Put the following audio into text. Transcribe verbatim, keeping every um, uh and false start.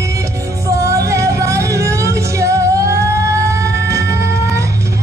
For revolution.